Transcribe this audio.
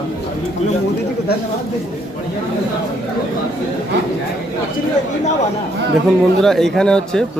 দেখুন বন্ধুরা, এইখানে হচ্ছে।